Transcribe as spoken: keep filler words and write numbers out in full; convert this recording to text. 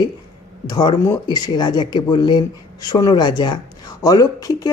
ধর্ম এসে রাজাকে বললেন, শোনো রাজা, অলক্ষীকে।